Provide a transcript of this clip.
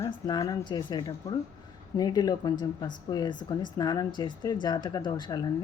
స్నానం చేసేటప్పుడు నీటిలో కొంచెం పసుపు వేసుకొని స్నానం చేస్తే జాతక దోషాలన్నీ.